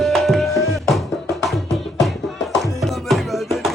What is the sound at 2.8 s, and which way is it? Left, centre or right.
Music, centre.